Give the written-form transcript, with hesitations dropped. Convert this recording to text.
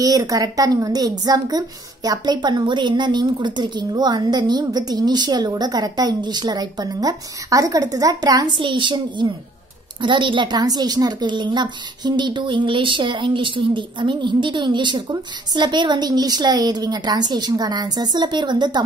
பேர் கரெக்டாக நீங்கள் வந்து எக்ஸாமுக்கு அப்ளை பண்ணும்போது என்ன நேம் கொடுத்துருக்கீங்களோ அந்த நேம் வித் இனிஷியலோட கரெக்டாக இங்கிலீஷில் ரைட் பண்ணுங்க. அதுக்கடுத்ததாக டிரான்ஸ்லேஷன் இன், அதாவது இதில் டிரான்ஸ்லேஷன் இருக்குது இல்லைங்களா, Hindi to English, English to Hindi, I mean Hindi to English இருக்கும். சில பேர் வந்து இங்கிலீஷில் எழுதுவீங்க டிரான்ஸ்லேஷனுக்கான ஆன்சர், சில பேர் வந்து